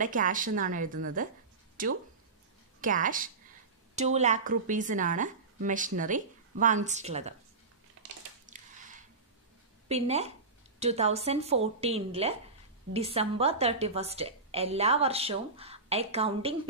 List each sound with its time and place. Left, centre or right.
0.0 s speech: right
8.5 s squish: right
9.8 s a woman's voice: centre